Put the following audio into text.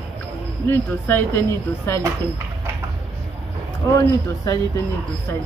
Nini tosali te, nini tosali te. Oh, nini tosali te, nini tosali.